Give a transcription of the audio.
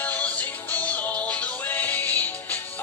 Jingle all the way.